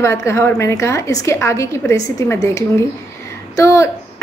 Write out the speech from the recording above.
कहा और मैंने कहा इसके आगे की परिस्थिति मैं देख लूँगी। तो।